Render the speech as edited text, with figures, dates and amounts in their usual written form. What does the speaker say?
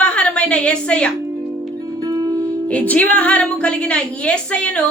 జీవాహారమైన యేసయ్య, ఈ జీవాహారము కలిగిన యేసయ్యను.